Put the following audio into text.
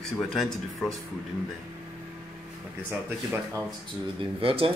See, we're trying to defrost food in there. Okay, so I'll take you back out to the inverter.